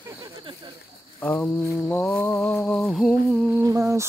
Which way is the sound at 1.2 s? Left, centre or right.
Centre.